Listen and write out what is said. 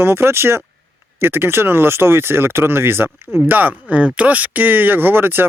Тому прочее. І таким чином налаштовується електронна віза. Да, трошки, як говориться,